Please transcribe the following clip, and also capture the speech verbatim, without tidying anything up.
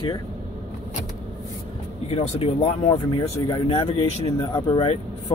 Here. You can also do a lot more from here. So you got your navigation in the upper right.